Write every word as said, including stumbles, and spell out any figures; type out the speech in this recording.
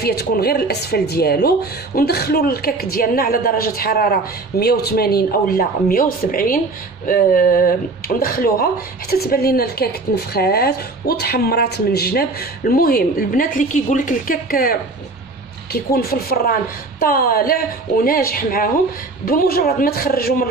تكون غير الأسفل ديالو، وندخلوا الكيك ديالنا على درجه حرارة مية وثمانين او لا مية وسبعين. أه ندخلوها حتى تبان لينا الكيك تنفخات وتحمرات من الجناب. المهم البنات اللي كيقول لك الكيك كيكون في الفران طالع وناجح معاهم، بمجرد ما تخرجوا من.